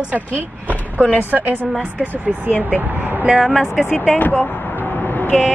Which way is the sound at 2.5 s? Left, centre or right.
Left.